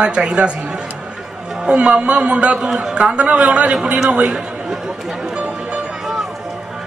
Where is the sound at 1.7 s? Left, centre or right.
Right.